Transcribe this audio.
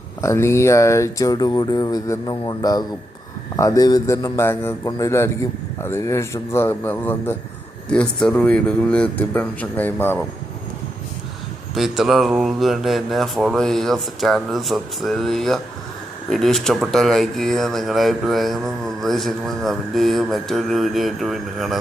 അല്ലെങ്കിൽ ആഴ്ചയോടുകൂടി വിതരണം ഉണ്ടാകും. ആദ്യ വിതരണം ബാങ്ക് അക്കൗണ്ടിലായിരിക്കും. അതിനുശേഷം സഹകരണ സംഘ ഉദ്യോഗസ്ഥർ വീടുകളിലെത്തി പെൻഷൻ കൈമാറും. അപ്പോൾ ഇത്ര അറിവുകൾക്ക് വേണ്ടി എന്നെ ഫോളോ ചെയ്യുക, ചാനൽ സബ്സ്ക്രൈബ് ചെയ്യുക, വീഡിയോ ഇഷ്ടപ്പെട്ടാൽ ലൈക്ക് ചെയ്യുക, നിങ്ങളുടെ അഭിപ്രായങ്ങളും നിർദ്ദേശങ്ങളും കമൻറ്റ് ചെയ്യുക. മറ്റൊരു വീഡിയോ ആയിട്ട് വീണ്ടും കാണാം.